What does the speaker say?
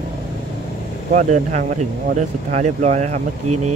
ก็เดินทางมาถึงออเดอร์สุดท้ายเรียบร้อยนะครับ เมื่อกี้นี้